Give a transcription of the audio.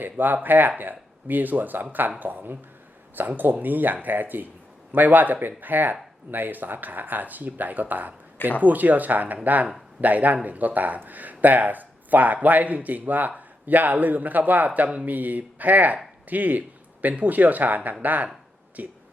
เห็นว่าแพทย์เนี่ยมีส่วนสำคัญของ สังคมนี้อย่างแท้จริง ไม่ว่าจะเป็นแพทย์ในสาขาอาชีพใดก็ตาม เป็นผู้เชี่ยวชาญทางด้านใดด้านหนึ่งก็ตาม แต่ฝากไว้จริงๆว่าอย่าลืมนะครับว่าจะมีแพทย์ที่เป็นผู้เชี่ยวชาญทางด้านจิต